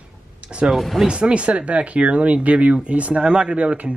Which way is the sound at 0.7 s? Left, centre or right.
Centre.